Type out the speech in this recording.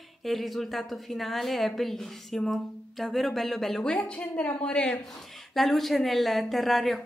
E il risultato finale è bellissimo, davvero bello bello. Vuoi accendere, amore, la luce nel terrario?